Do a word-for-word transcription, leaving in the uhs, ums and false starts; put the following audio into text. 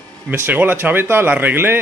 Me segó la chaveta, la arreglé.